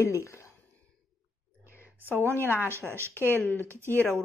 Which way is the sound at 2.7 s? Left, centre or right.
Right.